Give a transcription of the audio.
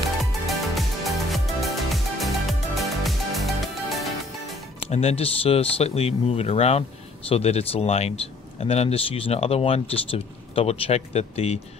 And then just slightly move it around so that it's aligned. And then I'm just using the other one just to double check that the